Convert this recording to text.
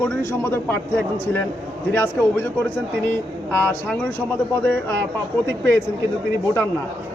সাংগঠনিক সম্পাদক প্রার্থী একজন ছিলেন, যিনি আজকে অভিযোগ করেছেন তিনি সাংগঠনিক সম্পাদক পদে প্রতীক পেয়েছেন, কিন্তু তিনি ভোটার না।